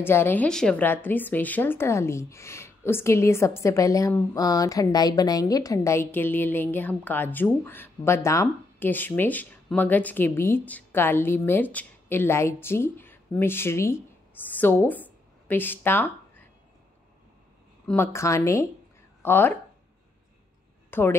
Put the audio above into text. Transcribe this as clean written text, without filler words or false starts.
जा रहे हैं शिवरात्रि स्पेशल थाली। उसके लिए सबसे पहले हम ठंडाई बनाएंगे। ठंडाई के लिए लेंगे हम काजू, बादाम, किशमिश, मगज के बीज, काली मिर्च, इलायची, मिश्री, सौंफ, पिस्ता, मखाने और थोड़े।